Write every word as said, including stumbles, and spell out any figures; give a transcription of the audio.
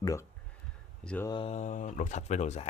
Được giữa đồ thật với đồ giả.